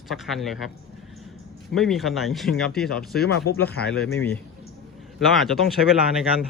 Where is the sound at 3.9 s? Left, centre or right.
Centre.